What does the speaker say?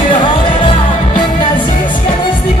Χειρότερα να ζεις κάθε στιγμή.